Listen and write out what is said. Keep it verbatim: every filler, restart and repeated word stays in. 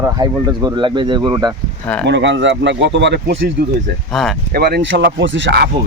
High voltage গরু লাগবে যে গরুটা হ্যাঁ। মনে করেন যে আপনার গতবারে পঁচিশ দুধ হয়েছে, হ্যাঁ। এবার ইনশাল্লাহ পঁচিশ আপ হবে।